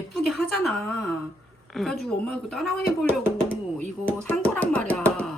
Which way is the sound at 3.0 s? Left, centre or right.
Centre.